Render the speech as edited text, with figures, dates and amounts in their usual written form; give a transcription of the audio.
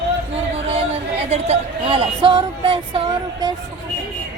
100 100 100 എതെടുത്ത് അല്ല, 100 റുപ്യ 100 റുപ്യ.